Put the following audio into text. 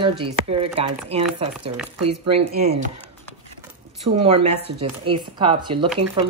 Energy, spirit guides, ancestors, please bring in two more messages. Ace of Cups, you're looking for